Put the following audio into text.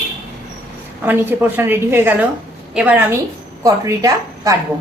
আমার নিচে portion ready হয়ে গেল। এবার আমি কটরিটা কাটবো।